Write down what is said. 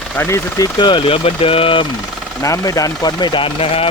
อันนี้สติกเกอร์เหลือเหมือนเดิม น้ำไม่ดันควันไม่ดันนะครับ